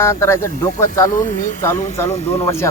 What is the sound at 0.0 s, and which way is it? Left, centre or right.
Speech, centre.